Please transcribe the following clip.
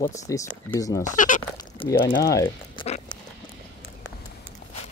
What's this business? Yeah, I know.